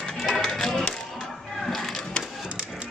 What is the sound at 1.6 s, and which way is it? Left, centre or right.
Music, centre.